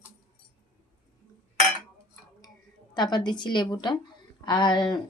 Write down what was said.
তারপর দিচ্ছি লেবুটা। আর